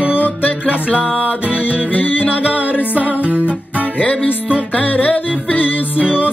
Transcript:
No te creas la divina garza, he visto caer edificios.